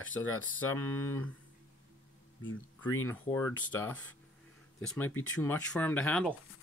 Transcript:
I've still got some Green Horde stuff. This might be too much for him to handle.